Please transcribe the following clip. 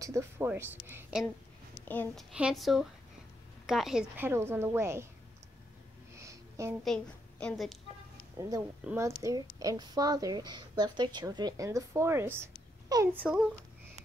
To the forest, and Hansel got his petals on the way. And the mother and father left their children in the forest. Hansel.